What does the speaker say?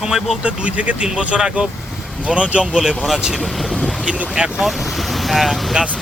সময় বলতে 2 থেকে 3 বছর আগেও ঘন জঙ্গলে ভরা ছিল, কিন্তু এখন গাছ।